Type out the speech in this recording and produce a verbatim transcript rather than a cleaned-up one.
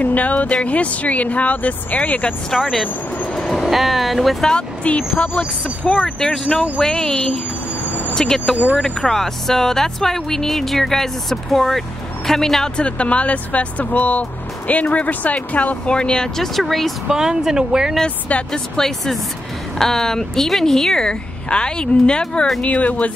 Know their history and how this area got started. And without the public support, there's no way to get the word across. So that's why we need your guys' support coming out to the Tamales Festival in Riverside, California, just to raise funds and awareness that this place is um, even here. I never knew it was.